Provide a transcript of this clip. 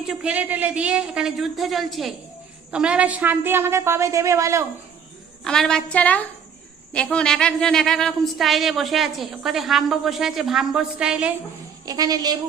কিছু ফেলে টেলে দিয়ে এখানে যুদ্ধ চলছে। তোমরা এবার শান্তি আমাকে কবে দেবে বলো? আমার বাচ্চারা দেখুন এক একজন এক এক রকম স্টাইলে বসে আছে। ওখানে হাম্বো বসে আছে ভাম্বো স্টাইলে, এখানে লেবু।